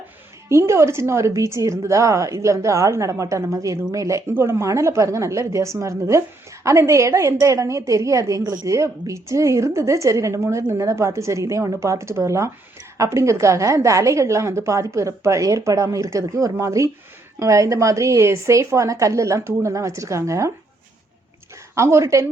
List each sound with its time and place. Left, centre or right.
0.4 s a woman's voice: right
21.8 s a woman's voice: right